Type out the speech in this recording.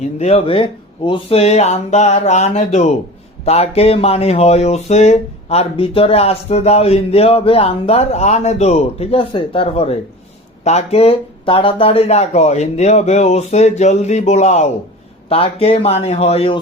হিন্দি হবে ওসে আন্দার আনে দো। তাকে মানে হয় ওসে, আর ভিতরে আসতে দাও হিন্দি হবে আন্দার আনে দো, ঠিক আছে। তারপরে তাকে তাড়াতাড়ি ডাকো, হিন্দি হবে ওসে জলদি বোলাও। তাকে মানে হয়।